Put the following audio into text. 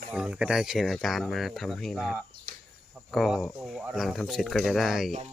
วันนี้ก็ได้เชิญอาจารย์มาทำให้นะครับ ก็หลังทำเสร็จก็จะได้